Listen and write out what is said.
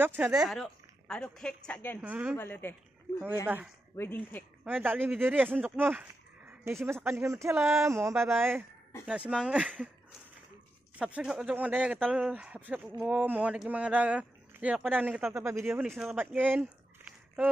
Jok chingade. Aro cake cha·gen, Sukrobalode. Oe ba. Wedding cake. Oe, da·alni video-de iasan jokmo. Nisogipa sakantikon mitela mo, bye bye. Na·simang subscribe ka·jok ong·ode gital subscribe mo, mo dakemangara. Jerakode angni gitalgipa video-ko nisona man·gen.